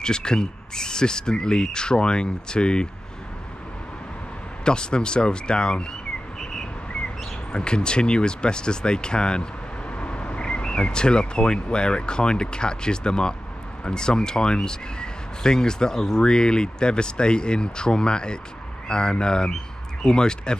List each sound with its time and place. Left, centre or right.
0.0 s speech: centre
4.6 s speech: left
6.5 s whistling: left
7.5 s speech: left